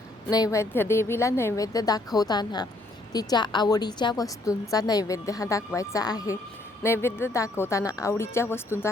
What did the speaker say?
नैवेद्य, देवीला नैवेद्य दाखवताना तिच्या आवडीच्या वस्तूंचा नैवेद्य हा दाखवायचा आहे. नैवेद्य दाखवताना आवडीच्या वस्तूंचा.